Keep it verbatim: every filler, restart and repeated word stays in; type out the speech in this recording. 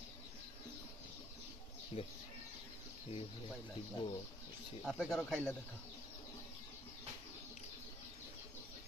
ଦେ। ଏଇଭଳିଆ ଥିବ ଅଛି। ଆପେ କର ଖାଇଲା ଦେଖ।